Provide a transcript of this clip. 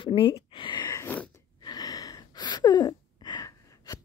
في.